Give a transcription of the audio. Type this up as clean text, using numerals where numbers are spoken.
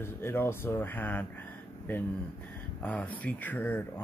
It also had been featured